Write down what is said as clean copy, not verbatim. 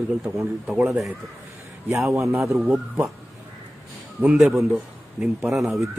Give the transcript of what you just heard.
ತಗೊಳ್ಳೋದೇ ಆಯಿತು. ಯಾವನಾದರೂ ಒಬ್ಬ ಮುಂದೆ ಬಂದು ನಿಮ್ಮ ಪರ ನಾವಿದ್ದೀವಿ.